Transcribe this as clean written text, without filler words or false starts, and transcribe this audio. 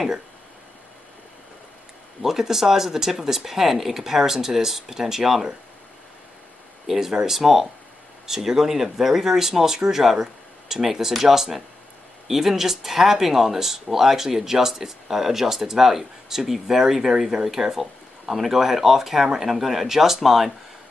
Look at the size of the tip of this pen in comparison to this potentiometer. It is very small. So you're going to need a very, very small screwdriver to make this adjustment. Even just tapping on this will actually adjust its value. So be very, very, very careful. I'm going to go ahead off camera and I'm going to adjust mine.